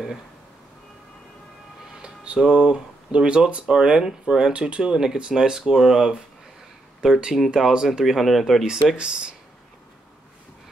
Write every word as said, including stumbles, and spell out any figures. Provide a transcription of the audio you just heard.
So the results are in for AnTuTu, and it gets a nice score of thirteen thousand three hundred thirty-six.